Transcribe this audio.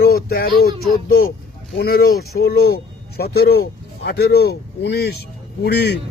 13, 14, 15, 16, 17, 18, 19, 20।